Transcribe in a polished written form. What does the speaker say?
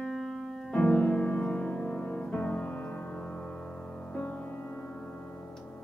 (no speech)